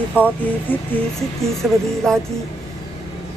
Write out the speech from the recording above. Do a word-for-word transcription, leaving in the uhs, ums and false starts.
Forty, fifty, sixty, seventy, ninety.